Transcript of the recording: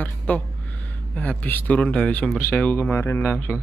Habis turun dari Sumbersewu kemarin langsung